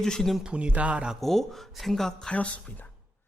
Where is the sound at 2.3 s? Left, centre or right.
Left.